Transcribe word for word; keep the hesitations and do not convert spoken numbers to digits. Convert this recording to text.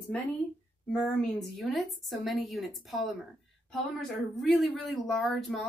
Many, mer means units, so many units, polymer. Polymers are really, really large molecules.